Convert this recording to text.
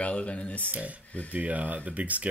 Relevant in this set. With the big